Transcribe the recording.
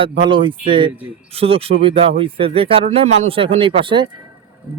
ভালো হইছে, সুযোগ সুবিধা হইছে, যে কারণে মানুষ এখন এই পাশে।